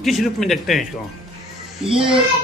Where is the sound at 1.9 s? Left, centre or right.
Centre.